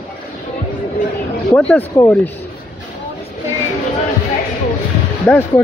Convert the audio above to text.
Quantas cores? Tem 10 cores. 10 cores.